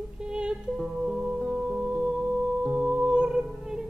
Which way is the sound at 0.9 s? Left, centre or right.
Centre.